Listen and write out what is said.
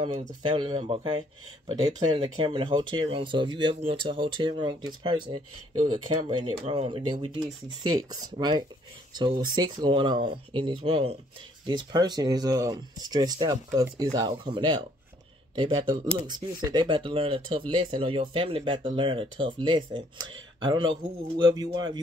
It was a family member, okay? But they planted a camera in the hotel room. So if you ever went to a hotel room with this person, it was a camera in that room. And then we did see sex, right? So it was sex going on in this room. This person is stressed out because it's all coming out. They about to look, Spirit said they about to learn a tough lesson, or your family about to learn a tough lesson. I don't know whoever you are, if you